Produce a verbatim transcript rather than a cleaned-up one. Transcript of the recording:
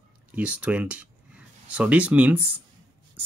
is twenty. So this means